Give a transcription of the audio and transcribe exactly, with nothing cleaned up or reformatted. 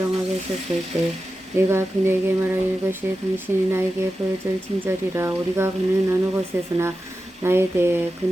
명하게 하셨을 때 내가 그녀에게 말하길 이것이 당신이 나에게 보여줄 친절이라. 우리가 가는 어느 곳에서나 나에 대해.